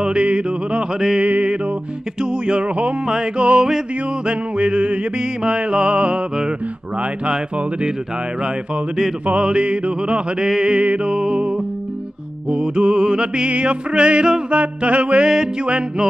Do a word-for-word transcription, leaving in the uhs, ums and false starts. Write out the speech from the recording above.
Dee do da dee do. If to your home I go with you, then will you be my lover? Right I fall the diddle tie, right fall the diddle fall dee do da dee do. Oh, do not be afraid of that, I'll wed you and no.